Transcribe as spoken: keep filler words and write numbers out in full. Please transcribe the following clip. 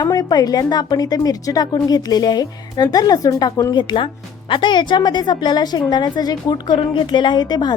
त्यामुळे पहिल्यांदा आपण इथे मिरची टाकून घेतलेली आहे, नंतर लसूण टाकून घेतला. आता याच्यामध्येच आपल्याला शेंगदाण्याचं जे कूट करून घेतलेलं आहे ते भाजून.